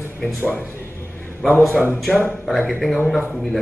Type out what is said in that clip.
Mensuales. Vamos a luchar para que tengan una jubilación.